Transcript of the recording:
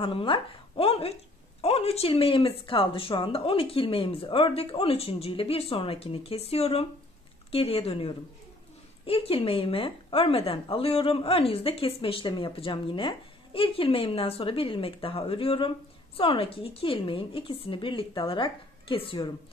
Hanımlar, 13 ilmeğimiz kaldı şu anda. 12 ilmeğimizi ördük. 13. ile bir sonrakini kesiyorum. Geriye dönüyorum. İlk ilmeğimi örmeden alıyorum. Ön yüzde kesme işlemi yapacağım yine. İlk ilmeğimden sonra bir ilmek daha örüyorum. Sonraki iki ilmeğin ikisini birlikte alarak kesiyorum.